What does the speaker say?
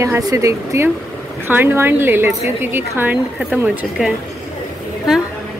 यहाँ से देखती हूँ, खांड वांड ले लेती हूँ क्योंकि खांड ख़त्म हो चुका है। हाँ।